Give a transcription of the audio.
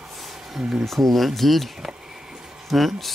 I'm going to call that good. That's